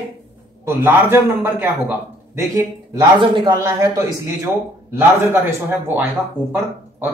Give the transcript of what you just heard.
तो larger number क्या होगा, देखिए लार्जर निकालना है तो इसलिए जो लार्जर का रेशो है वो आएगा ऊपर और।